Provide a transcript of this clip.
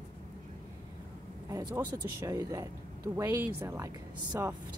And it's also to show you that the waves are like soft.